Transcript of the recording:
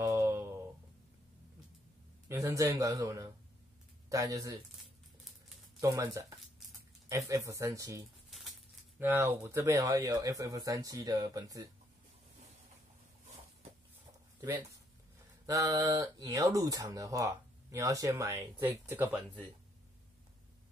哦，圆山真人馆是什么呢？当然就是动漫展 FF37。那我这边的话也有 FF37的本子，这边。那你要入场的话，你要先买这个本子。